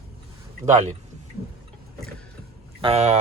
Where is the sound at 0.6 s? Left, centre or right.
Right.